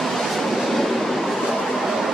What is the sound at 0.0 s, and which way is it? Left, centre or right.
Vehicle, centre.